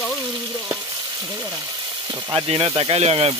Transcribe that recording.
இப்போ பார்த்தீங்கன்னா தக்காளி வெங்காயம்.